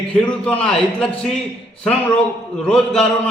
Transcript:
ખેડૂતોના હિતલક્ષી શ્રમ રોજગારોના.